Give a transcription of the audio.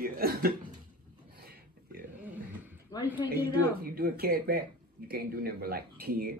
Yeah. Why you can't get it off? You do a cat back, you can't do nothing but like 10.